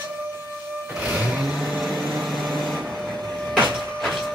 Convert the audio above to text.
(no speech)